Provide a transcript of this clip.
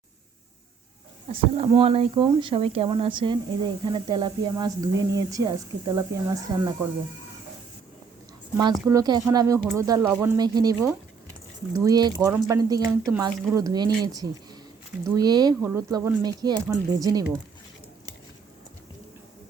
আসসালামু আলাইকুম, সবাই কেমন আছেন? এই যে এখানে তেলাপিয়া মাছ ধুয়ে নিয়েছি, আজকে তেলাপিয়া মাছ রান্না করব। মাছগুলোকে এখন আমি হলুদ আর লবণ মেখে নিব। ধুয়ে গরম পানি থেকে আমি তো মাছগুলো ধুয়ে নিয়েছি, ধুয়ে হলুদ লবণ মেখে এখন ভেজে নিব।